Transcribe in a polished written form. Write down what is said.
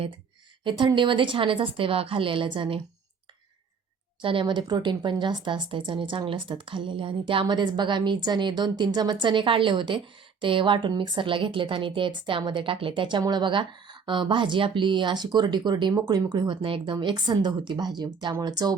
हे थंडीमध्ये छानच असते बघा खाल्लेलं चणे. चण्यामध्ये प्रोटीन पण जास्त असते, चणे चांगले असतात खाल्लेले. आणि त्यामध्येच बघा मी चणे 2-3 चमच चणे काढले होते, ते वाटून मिक्सरला घेतलेत आणि तेच त्यामध्ये टाकले. त्याच्यामुळं बघा भाजी आपली अशी कोरडी कोरडी मोकळी मोकळी होत नाही, एकदम एकसंध होती भाजी, त्यामुळं चव.